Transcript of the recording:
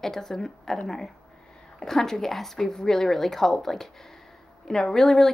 It doesn't, I don't know. I can't drink it. It has to be really, really cold. Like, you know, really, really